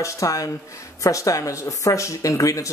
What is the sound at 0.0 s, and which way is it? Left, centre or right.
Speech, left.